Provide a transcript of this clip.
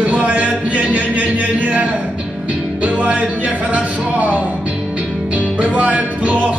Бывает не-не-не-не-не, бывает нехорошо, бывает плохо.